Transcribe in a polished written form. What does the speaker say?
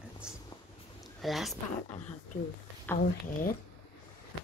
The last part I have to our head.